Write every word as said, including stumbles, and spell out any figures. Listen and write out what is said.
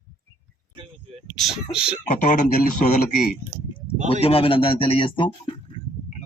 Kothagudem journalist సోదరులకి ఉద్యమాభినందన తెలియజేస్తూ.